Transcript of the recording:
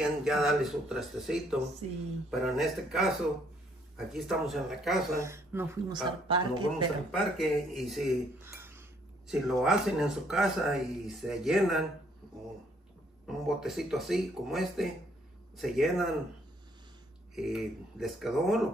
Ya darle su trastecito. Sí. Pero en este caso, aquí estamos en la casa. No fuimos al parque. No fuimos al parque y si lo hacen en su casa y se llenan un botecito así como este, se llenan y les quedó.